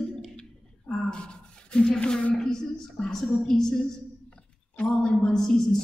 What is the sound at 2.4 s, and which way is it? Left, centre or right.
A woman's voice, centre.